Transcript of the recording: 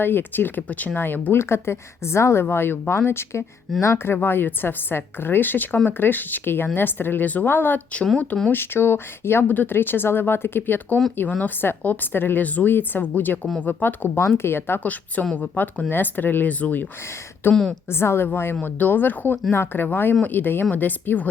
Як тільки починає булькати, заливаю баночки, накриваю це все кришечками. Кришечки я не стерилізувала. Чому? Тому що я буду тричі заливати кип'ятком, і воно все обстерилізується в будь-якому випадку. Банки я також в цьому випадку не стерилізую. Тому заливаємо доверху, накриваємо і даємо десь півгодини.